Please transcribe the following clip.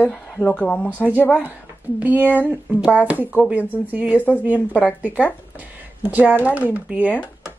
Lo que vamos a llevar. Bien básico, bien sencillo, y esta es bien práctica. Ya la limpié.